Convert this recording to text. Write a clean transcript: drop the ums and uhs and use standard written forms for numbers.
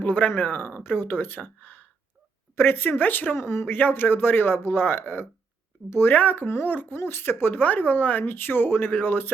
Було время приготуватися. Перед цим вечором я вже одварила була буряк, моркву, ну, все подварювала, нічого не видавалося.